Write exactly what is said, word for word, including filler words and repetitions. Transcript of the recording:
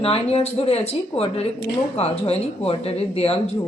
Nine years ধরে আছি, কোয়ার্টারে কোনো কাজ হয়নি। কোয়ার্টারের দেয়াল।